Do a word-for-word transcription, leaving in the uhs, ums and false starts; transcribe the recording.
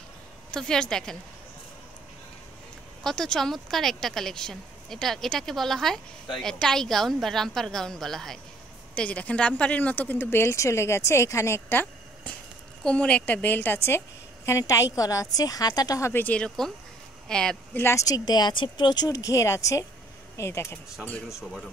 তো ভিউয়ার্স দেখেন কত চমৎকার একটা কালেকশন। এটা এটাকে বলা হয় টাই গাউন বা রামপার গাউন বলা হয়। তো এই যে দেখেন রামপারের মতো কিন্তু বেল্ট চলে গেছে, এখানে একটা কোমরে একটা বেল্ট আছে, এখানে টাই করা আছে, হাতাটা হবে যেরকম ইলাস্টিক দেয়া আছে, প্রচুর ঘের আছে। এই দেখেন সামনে এখানে।